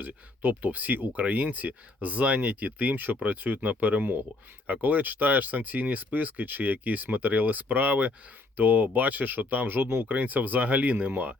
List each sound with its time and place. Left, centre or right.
0.0 s speech: right